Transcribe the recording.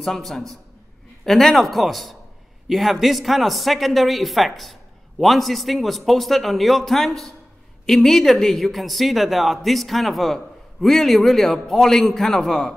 Some sense. And then, of course, you have this kind of secondary effects. Once this thing was posted on New York Times, immediately you can see that there are this kind of a really, really appalling kind of a